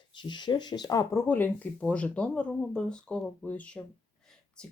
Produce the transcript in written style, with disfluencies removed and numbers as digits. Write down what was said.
Чи ще щось. А, прогулянки по Житомиру обов'язково будуть ще.